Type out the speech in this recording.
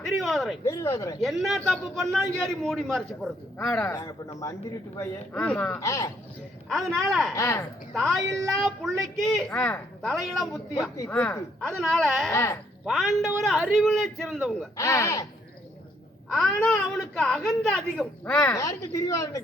துரியோதரை. துரியோதரன். என்ன தப்பு பண்ணாலும் ஏறி மூடி மறைச்சு போறது. இப்ப நம்ம மந்திரிட்டு பையன். ஆமா. அதனால தாயில்லா புள்ளைக்கு தலையிலாம் புத்தியம். அதனால பாண்டவர் அறிவுல சிறந்தவங்க. ஆனா அவனுக்கு அகந்த அதிகம். யாருக்கு துரியோதரனுக்கு?